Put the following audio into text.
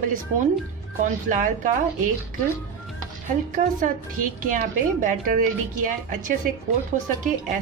Spoon cornflour का एक हल्का सा ठीक यहाँ पे बैटर रेडी किया है, अच्छे से कोट हो सके।